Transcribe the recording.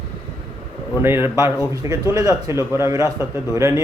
উনি অফিস থেকে চলে যাচ্ছিল, পরে আমি রাস্তাতে ধরে নিয়ে।